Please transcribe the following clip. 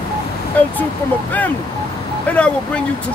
And two from a family. And I will bring you to